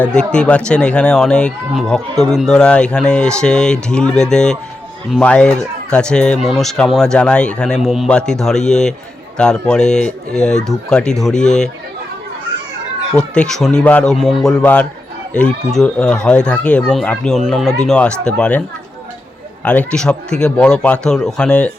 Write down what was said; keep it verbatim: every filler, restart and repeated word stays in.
দেখতেই পাচ্ছেন এখানে অনেক ভক্তবৃন্দরা এখানে এসে ঢিল বেঁধে মায়ের কাছে মনস্কামনা জানায়। এখানে মোমবাতি ধরিয়ে, তারপরে ধূপকাঠি ধরিয়ে প্রত্যেক শনিবার ও মঙ্গলবার এই পুজো হয়ে থাকে এবং আপনি অন্যান্য দিনও আসতে পারেন। আরেকটি সবথেকে বড় পাথর ওখানে।